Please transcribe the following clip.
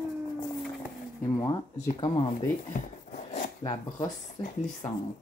Et moi, j'ai commandé la brosse lissante.